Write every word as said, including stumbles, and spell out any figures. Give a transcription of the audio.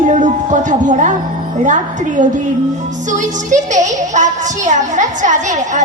রূপকথা ভরা রাত্রি ও দিন। সুইচ টিপেই পাচ্ছি আমরা চাঁদের।